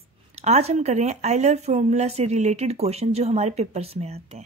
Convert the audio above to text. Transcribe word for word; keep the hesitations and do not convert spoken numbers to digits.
आज हम कर रहे हैं आइलर फॉर्मूला से रिलेटेड क्वेश्चन जो हमारे पेपर्स में आते हैं।